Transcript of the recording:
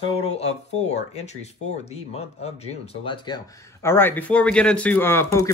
Total of 4 entries for the month of June. So let's go. All right, before we get into